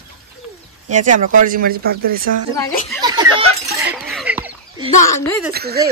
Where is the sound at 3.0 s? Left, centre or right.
Centre.